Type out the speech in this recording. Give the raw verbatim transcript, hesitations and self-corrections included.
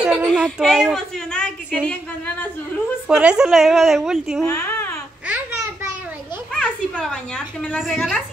Una toalla. Emocionada que quería encontrar a su blusa. Por eso lo dejo de último. Ah, ah, sí, para bañarte. ¿Me la regalas?